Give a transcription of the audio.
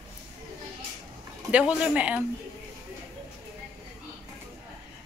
Det håller med en.